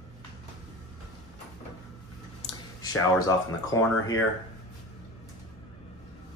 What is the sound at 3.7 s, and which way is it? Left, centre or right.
Speech, centre.